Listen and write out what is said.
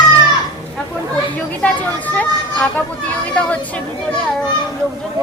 এখন প্রতিযোগিতা চলছে, আঁকা প্রতিযোগিতা হচ্ছে ভিতরে, আর অনেক লোকজন।